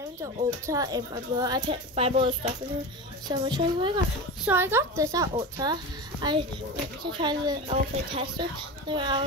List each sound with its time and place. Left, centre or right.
0.7 s speech: centre